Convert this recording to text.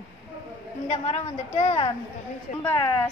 இந்த மரம் வந்துட்டு ரொம்ப.